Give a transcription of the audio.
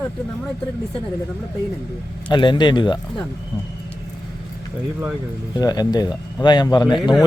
നമ്മളെ ഇത്ര ഡിസൈൻ അല്ലല്ലോ, നമ്മുടെ പ്ലെയിൻ അല്ലേ? അല്ല, എന്റെ ഇതാ. ഇതാണ്. ഈ ഫ്ലാഗ്. ഇതാ എന്റെ ഇതാ. അതാ ഞാൻ പറഞ്ഞത്.